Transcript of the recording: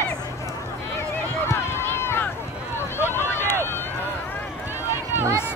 Nice.